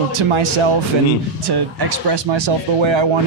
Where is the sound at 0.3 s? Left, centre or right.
Right.